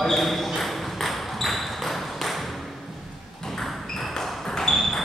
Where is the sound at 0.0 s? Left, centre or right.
Centre.